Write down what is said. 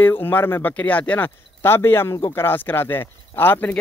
उम्र में बकरी आती है ना, तब भी हम उनको क्रॉस कराते हैं। आप इनके।